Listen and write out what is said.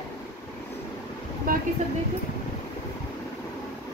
बाकी सब देखिए।